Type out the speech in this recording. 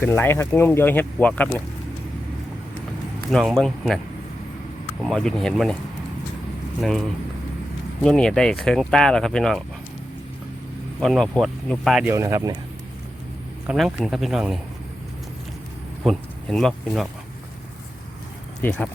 ขึ้นไหลครับงุ่มเดียวเฮ็ดปวกครับเนี่ย น้องเบิ้งนั่น ผมเอาอยู่นี่เห็นมั้ยเนี่ย หนึ่ง อยู่นี่ได้เครื่องต้าแล้วครับพี่น้อง วันว่าโพดอยู่ป่าเดียวนะครับเนี่ย กำลังขึ้นครับพี่น้องนี่ พุ่นเห็นบ่พี่น้อง พี่ครับ